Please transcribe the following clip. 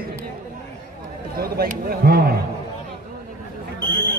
हाँ।